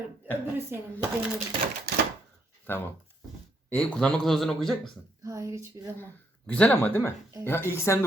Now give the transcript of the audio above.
Öbürü senin, bu benim. Tamam. Kullanma kılavuzunu okuyacak mısın? Hayır, hiçbir zaman. Güzel ama, değil mi? Evet. Ya ilk sen de.